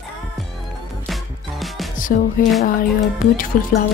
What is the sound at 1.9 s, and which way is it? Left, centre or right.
Music, left.